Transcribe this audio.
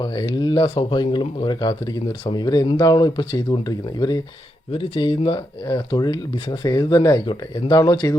എല്ലാ സൗഭാഗ്യങ്ങളും അവരെ കാത്തിരിക്കുന്ന ഒരു സമയം. ഇവരെന്താണോ ഇപ്പോൾ ചെയ്തുകൊണ്ടിരിക്കുന്നത്, ഇവർ ചെയ്യുന്ന തൊഴിൽ, ബിസിനസ് ഏത് തന്നെ ആയിക്കോട്ടെ, എന്താണോ ചെയ്തു.